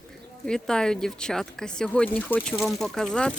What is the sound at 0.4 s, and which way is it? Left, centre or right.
Speech, centre.